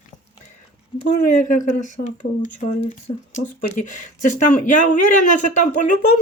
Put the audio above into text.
Боже, яка краса получається. Господи, це ж там, я уверена, що там по-любому.